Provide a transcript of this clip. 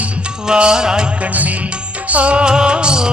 வாராய் கண்ணே. ஓ.